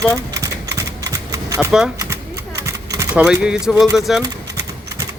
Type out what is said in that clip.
আপা, সবাইকে কিছু বলতে চান?